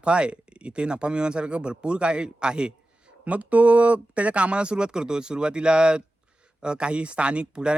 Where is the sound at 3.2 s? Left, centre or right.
Right.